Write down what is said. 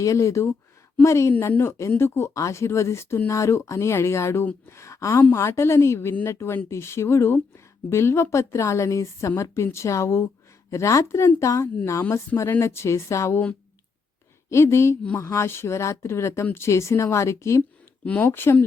చేయలేదు, మరి నన్ను ఎందుకు ఆశీర్వదిస్తున్నారు అని అడిగాడు. ఆ మాటలని విన్నటువంటి శివుడు, బిల్వపత్రాలని సమర్పించావు, రాత్రంతా నామస్మరణ చేశావు. ఇది మహాశివరాత్రి వ్రతం చేసిన వారికి మోక్షం.